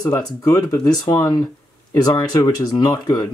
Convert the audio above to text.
So that's good, but this one is oriented, which is not good.